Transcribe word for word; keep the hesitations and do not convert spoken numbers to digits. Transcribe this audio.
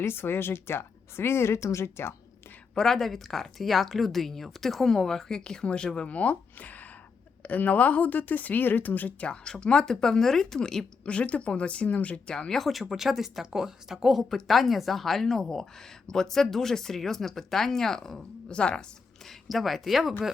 Своє життя, свій ритм життя. Порада від карт. Як людині в тих умовах, в яких ми живемо, налагодити свій ритм життя, щоб мати певний ритм і жити повноцінним життям. Я хочу почати з, тако, з такого питання загального, бо це дуже серйозне питання зараз. Давайте, я.